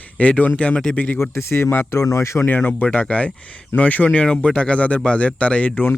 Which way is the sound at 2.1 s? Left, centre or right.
Left.